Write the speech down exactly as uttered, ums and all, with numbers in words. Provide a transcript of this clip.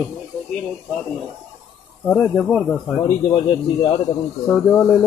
Saudi बहुत खास नहीं। अरे जबरदस्त है। बड़ी जबरदस्त चीज रहा था कसम से। सऊदी ले।